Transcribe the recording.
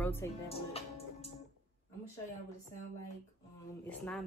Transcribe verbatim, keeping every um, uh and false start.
Rotate that, but I'm gonna show y'all what it sounds like. Um, it's not.